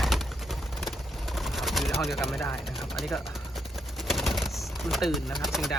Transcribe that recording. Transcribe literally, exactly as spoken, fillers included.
นะครับอยู่ในห้องเดียวกันไม่ได้นะครับ อันนี้ก็ มันตื่นนะครับเสียงดัง